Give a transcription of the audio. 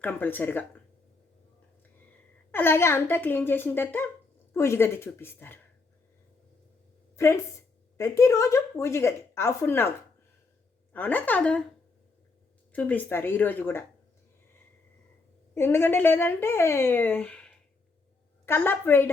కంపల్సరిగా. అలాగే అంతా క్లీన్ చేసిన తర్వాత పూజ గది చూపిస్తారు. ఫ్రెండ్స్, ప్రతిరోజు పూజ గది half an hour, అవునా కాదా? చూపిస్తారు ఈరోజు కూడా. ఎందుకంటే లేదంటే కల్లాపు వేయడం.